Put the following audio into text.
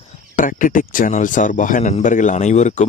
Tractor Tech channel சார்பாக நண்பர்கள் அனைவருக்கும்.